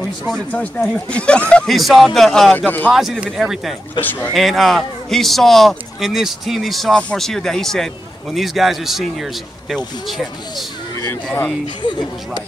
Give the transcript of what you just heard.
He scored a touchdown. He saw the positive in everything. That's right. And he saw in this team, these sophomores here, that he said, when these guys are seniors, they will be champions. And he was right.